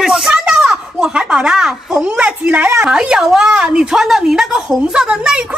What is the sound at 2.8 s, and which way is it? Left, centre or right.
Speech, centre.